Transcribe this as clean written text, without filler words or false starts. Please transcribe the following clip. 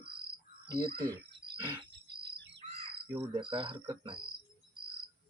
येते, येऊ द्या, काय हरकत नाही.